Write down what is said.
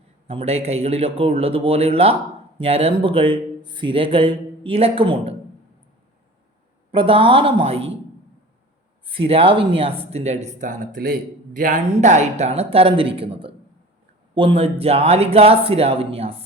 നമ്മുടെ കൈകളിലൊക്കെ ഉള്ളതുപോലെയുള്ള ഞരമ്പുകൾ, സിരകൾ ഇലക്കുമുണ്ട്. പ്രധാനമായി സിരാവിന്യാസത്തിൻ്റെ അടിസ്ഥാനത്തിൽ രണ്ടായിട്ടാണ് തരംതിരിക്കുന്നത്. ഒന്ന് ജാലികാ സിരാവിന്യാസം.